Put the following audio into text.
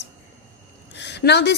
Now this